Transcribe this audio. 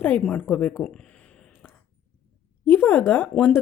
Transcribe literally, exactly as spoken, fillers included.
Fry ಮಾಡ್ಕೋಬೇಕು. ಇವಾಗ ಒಂದು.